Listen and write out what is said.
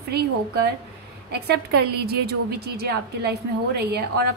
Free होकर accept कर लीजिए जो भी चीज़ें आपकी लाइफ में हो रही है और।